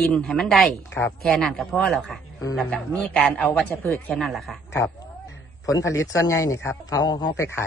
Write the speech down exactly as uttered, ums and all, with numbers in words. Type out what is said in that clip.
ดินให้มันได้ ครับ แค่นั้นก็พอแล้วค่ะ อืม แล้วก็มีการเอาวัชพืชแค่นั้นแหละค่ะ ครับ ผลผลิตส่วนใหญ่นี่ครับเฮาเฮาไปขาย